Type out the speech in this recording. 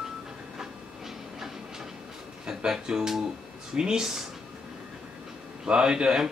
Head back to Sweeney's. Buy the